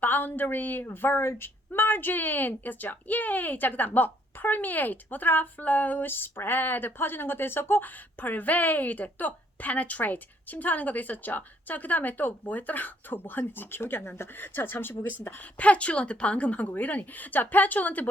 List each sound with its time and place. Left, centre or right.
0.0 s a woman's voice: left
15.5 s a woman's voice: left